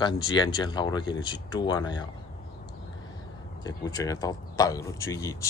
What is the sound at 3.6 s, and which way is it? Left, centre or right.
Speech, centre.